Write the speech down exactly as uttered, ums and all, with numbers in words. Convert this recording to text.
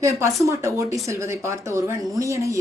இவன் பசுமாட்டை ஓட்டி செல்வதை பார்த்த ஒருவன் முனியனை.